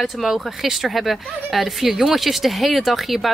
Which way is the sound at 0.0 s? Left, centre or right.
Centre.